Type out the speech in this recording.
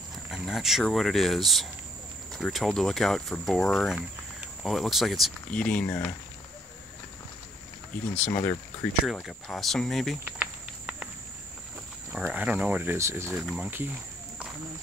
I'm not sure what it is. We were told to look out for boar, and oh, it looks like it's eating some other creature, like a possum maybe? Or I don't know what it is. Is it a monkey?